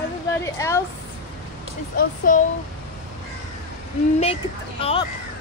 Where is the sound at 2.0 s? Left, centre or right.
Left.